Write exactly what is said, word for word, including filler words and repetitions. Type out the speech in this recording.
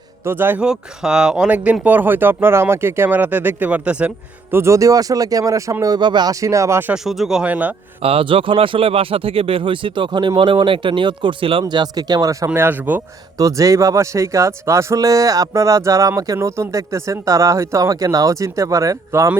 তো যাই হোক, অনেকদিন পর হয়তো আপনারা আমাকে ক্যামেরাতে দেখতে পারতেছেন। তো যদিও আসলে ক্যামেরার সামনে ওইভাবে আসি না বা আসার সুযোগও হয় না। যখন আসলে বাসা থেকে বের হয়েছি তখনই মনে মনে একটা নিয়ত করছিলাম যে আজকে ক্যামেরার সামনে আসব। তো যেই বাবা সেই কাজ। তো আসলে আপনারা যারা আমাকে নতুন দেখতেছেন তারা হয়তো আমাকে নাও চিনতে পারেন। তো আমি